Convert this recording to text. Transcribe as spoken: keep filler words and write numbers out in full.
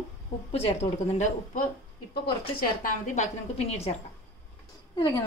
ഉപ്പ് ചേർത്ത് കൊടുക്കുന്നുണ്ട്. ഉപ്പ് ഇപ്പോൾ കുറച്ച് ചേർത്താൽ മതി, ബാക്കി നമുക്ക് പിന്നീട് ചേർക്കാം. ഇതിലേക്ക്.